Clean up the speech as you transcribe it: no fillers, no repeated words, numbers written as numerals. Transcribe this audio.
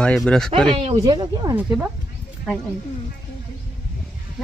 ભાઈએ બ્રશ કરી. ઉજેલો કેવાનું છે બા? અહીં.